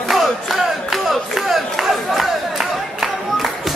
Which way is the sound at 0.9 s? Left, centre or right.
Centre.